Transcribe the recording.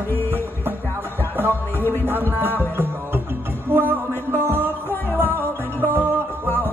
ดีจำจะต้องหนีไปทำนาแม่นบ่ ว้าวแม่นบ่ค่อยว้าวแม่นบ่ว้าว